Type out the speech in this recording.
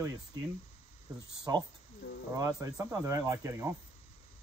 Your skin, because it's soft. All right, so sometimes I don't like getting off.